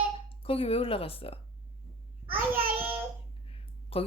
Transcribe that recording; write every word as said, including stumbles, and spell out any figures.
거기 왜 올라갔어? 거기.